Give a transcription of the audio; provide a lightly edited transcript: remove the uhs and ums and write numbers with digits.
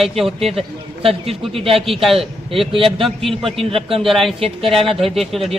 द्यायचे होते, 37 कोटी द्या की काय, एकदम 3 पटीन रक्कम द्यायला आणि शेतकऱ्यांना धैर्य.